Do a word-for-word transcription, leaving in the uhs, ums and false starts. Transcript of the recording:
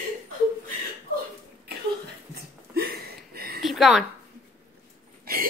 Oh, oh my God. Keep going.